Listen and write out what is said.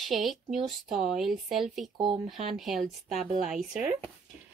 Shake New Style Selfie Cam Handheld Stabilizer.